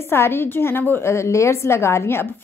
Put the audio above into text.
सारी जो है ना वो लेयर्स लगा ली हैं। अब।